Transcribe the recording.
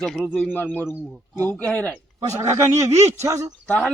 ઝઘડો જોઈને મારે મરવું હોય એવું કહે રાય. પણ કાકાની એવી ઈચ્છા છે. તાર.